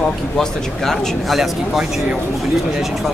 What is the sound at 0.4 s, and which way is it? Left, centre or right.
Speech, centre.